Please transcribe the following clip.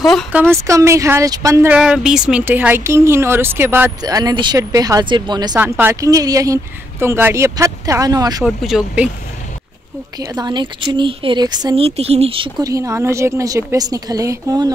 हो कम से कम मेरे ख्याल 15-20 मिनट हाइकिंग हिन और उसके बाद अने दिशट बे हाजिर बोनसान पार्किंग एरिया हिन तुम गाड़ी फत आनो शॉर्ट बुजोग बे। ओके अदाने चुनी एरेक सनी तिहिनी शुक्र हिन आनो जेक न जेक बेस निकले होन।